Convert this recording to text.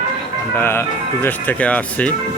আমরা ট্যুরিস্ট থেকে আসছি।